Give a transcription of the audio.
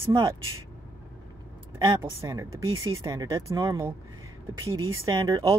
Much. The Apple standard, the BC standard, that's normal. The PD standard, all.